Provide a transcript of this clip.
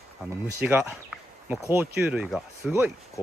虫が、もう甲虫類がすごいこ